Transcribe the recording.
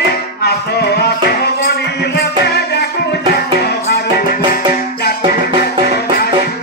ଆସ ଆସ ବୋଲି ମତେ ଡାକୁଛ ସଭାରୁ, ଡାକୁଛ ସଭାରୁ।